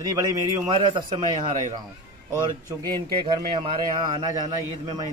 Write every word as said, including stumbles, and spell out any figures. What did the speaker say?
इतनी बड़ी मेरी उम्र है तब से मैं यहाँ रह रहा हूँ और चूंकि इनके घर में हमारे यहाँ आना जाना ईद में मैं।